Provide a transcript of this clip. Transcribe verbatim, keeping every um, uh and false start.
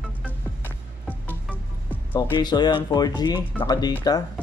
Okay, so yan, four G, naka-data.